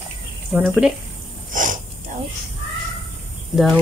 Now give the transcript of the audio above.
Warna apa, dek? Tahu. Daun.